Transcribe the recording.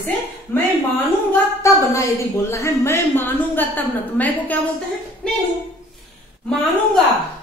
जैसे मैं मानूंगा तब ना, यदि बोलना है मैं मानूंगा तब ना, तो मैं को क्या बोलते हैं? नेनु। मानूंगा।